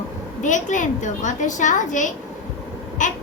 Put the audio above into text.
দেখলেন তো কত সহজেই এক।